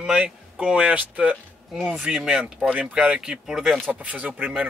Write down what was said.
Também com este movimento. Podem pegar aqui por dentro só para fazer o primeiro.